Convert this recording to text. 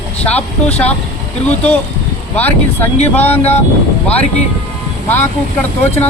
Shop to shop తిరుగుతూ వారికి సంఘీభావంగా వారికి మాకు ఇక్కడ తోచిన.